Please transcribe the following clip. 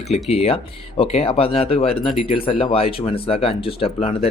Click ചെയ്യുക. Okay, അപ്പോൾ അതിനകത്ത് വരുന്ന ഡീറ്റെയിൽസ് എല്ലാം വായിച്ച് മനസ്സിലാക്കുക. 5 സ്റ്റെപ്പിലാണ്.